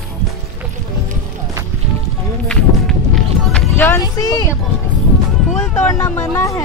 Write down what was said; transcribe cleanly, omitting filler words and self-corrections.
Johnsy, फूल तोड़ना मना है।